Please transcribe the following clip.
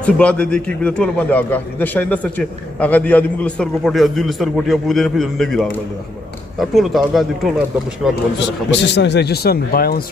څه بعد دې کې به ټول باندې آګاه دي. د شای نسته چې هغه د یا د موږ له سترګو پټ یا دوی له سترګو پټ یا په دې نه نوي راغله. دا خبره دا ټول ته آګاه دي، ټول د مشکلاتو باندې سره خبر. Mr. Stanikzai, just on violence.